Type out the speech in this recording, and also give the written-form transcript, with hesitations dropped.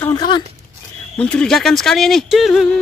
Kawan-kawan, mencurigakan sekali ini.